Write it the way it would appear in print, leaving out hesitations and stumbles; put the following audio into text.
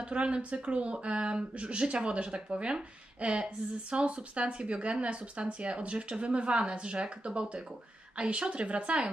Naturalnym cyklu życia wody, że tak powiem, są substancje biogenne, substancje odżywcze wymywane z rzek do Bałtyku. A jesiotry wracają.